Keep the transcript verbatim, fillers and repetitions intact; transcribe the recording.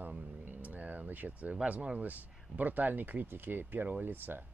значит, возможность брутальной критики первого лица.